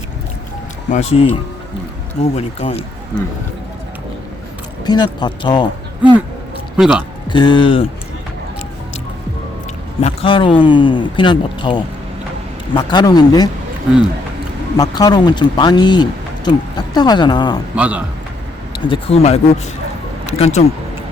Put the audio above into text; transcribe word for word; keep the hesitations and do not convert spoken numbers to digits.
맛이 먹어보니까 음. peanut butter 음. 그러니까 그 마카롱 peanut butter 마카롱인데 음. 마카롱은 좀 빵이 좀 딱딱하잖아. 맞아요. 근데 그거 말고 약간 좀.